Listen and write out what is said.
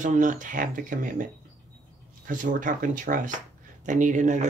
Them not to have the commitment because we're talking trust. They need to know.